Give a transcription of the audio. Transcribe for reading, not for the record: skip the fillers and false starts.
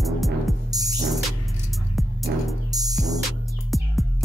(no speech)